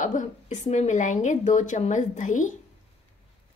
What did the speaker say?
अब हम इसमें मिलाएंगे 2 चम्मच दही।